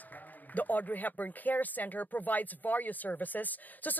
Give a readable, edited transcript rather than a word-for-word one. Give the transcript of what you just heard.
The Audrey Hepburn Care Center provides various services to